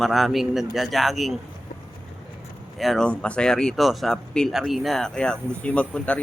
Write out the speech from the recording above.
Maraming nagja-jogging. Ayan oh, masaya rito sa Phil Arena. Kaya kung gusto niyo magpunta rito,